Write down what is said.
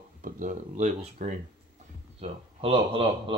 but the label's green. So, hello, hello, hello.